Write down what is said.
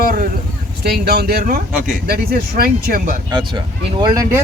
Staying down there, no? Okay. That is a shrine chamber. Acha. In olden days.